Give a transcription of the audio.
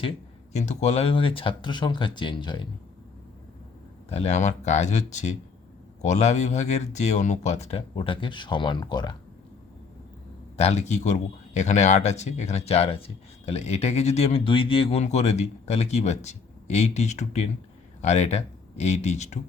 কিন্তু কলা বিভাগের ছাত্র সংখ্যা চেঞ্জ হয়নি। তাহলে আমার কাজ হচ্ছে কলা বিভাগের যে অনুপাতটা ওটাকে সমান করা। তাহলে কি করব? এখানে 8 আছে, এখানে 4 আছে, তাহলে এটাকে যদি আমি 2 দিয়ে গুণ করে দিই তাহলে কি পাচ্ছি? 8:10, আর এটা 8 is to.